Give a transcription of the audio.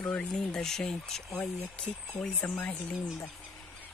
Flor linda, gente. Olha que coisa mais linda.